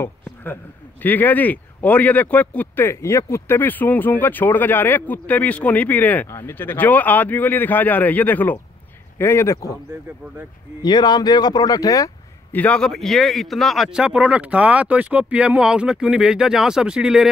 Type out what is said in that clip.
ठीक है जी। और ये देखो ये कुत्ते भी सूंघ सूंघ कर छोड़ कर जा रहे हैं, कुत्ते भी इसको नहीं पी रहे हैं। हाँ, जो आदमी के लिए दिखाया जा रहा है। ये देख लो, ये देखो, ये रामदेव का प्रोडक्ट है। जब ये इतना अच्छा प्रोडक्ट था तो इसको पीएमओ हाउस में क्यों नहीं भेज दिया, जहां सब्सिडी ले रहे हैं।